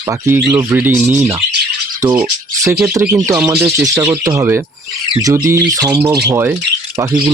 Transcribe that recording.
পাখিগুলো ব্রিডিং নিই না। তো সেক্ষেত্রে কিন্তু আমাদের চেষ্টা করতে হবে, যদি সম্ভব হয় পাখিগুলো।